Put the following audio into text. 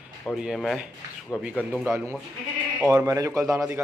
और ये मैं इसको अभी गंदम डालूँगा। और मैंने जो कल दाना दिखा।